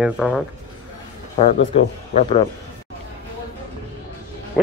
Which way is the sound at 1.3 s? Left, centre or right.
Left.